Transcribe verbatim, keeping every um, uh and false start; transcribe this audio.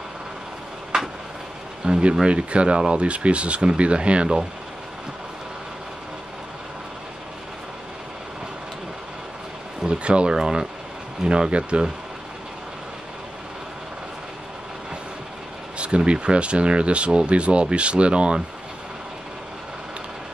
I'm getting ready to cut out all these pieces. It's gonna be the handle with a color on it. You know, I got the, it's gonna be pressed in there. This will, these will all be slid on.